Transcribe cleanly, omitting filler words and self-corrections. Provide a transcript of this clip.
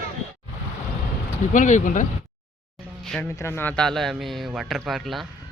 इकून का इकून रे? तर मित्रांनो, आता आलो आहे आम्ही वॉटर पार्कला.